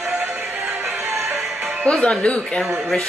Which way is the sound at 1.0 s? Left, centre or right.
Right.